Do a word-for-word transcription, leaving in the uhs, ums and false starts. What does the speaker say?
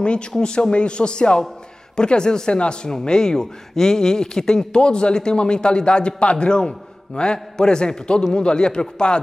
Com o seu meio social. Porque às vezes você nasce no meio e, e que tem todos ali tem uma mentalidade padrão, não é? Por exemplo, todo mundo ali é preocupado.